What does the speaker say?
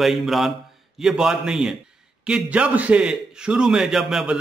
भाई इमरान, ये बात नहीं है कि जब से शुरू में जब मैं।